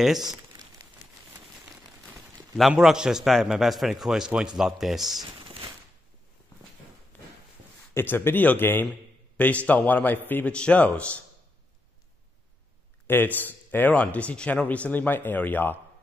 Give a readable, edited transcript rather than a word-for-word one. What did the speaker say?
This Lambo Rush is back. My best friend Nicole is going to love this. It's a video game based on one of my favorite shows. It's aired on Disney Channel recently in my area.